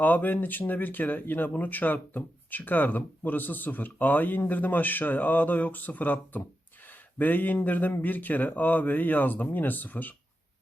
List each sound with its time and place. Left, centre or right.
0.0 s speech: left